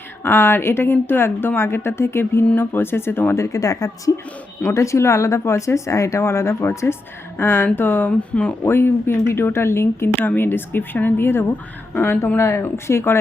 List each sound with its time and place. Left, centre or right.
0.2 s speech: left